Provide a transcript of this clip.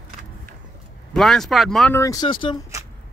Blind spot monitoring system.